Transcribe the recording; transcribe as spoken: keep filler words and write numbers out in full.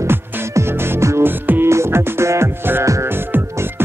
To be a dancer.